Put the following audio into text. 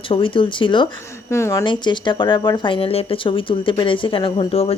ছবি তুলছিল। অনেক চেষ্টা করার পর ফাইনালি একটা ছবি তুলতে পেরেছে, কেন ঘন্টু বাবা।